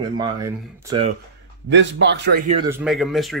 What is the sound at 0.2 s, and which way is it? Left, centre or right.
Speech, centre.